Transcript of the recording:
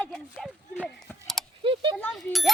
তোর নাম কি?